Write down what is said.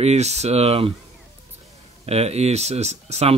Is some